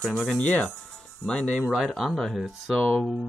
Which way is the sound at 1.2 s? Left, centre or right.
Centre.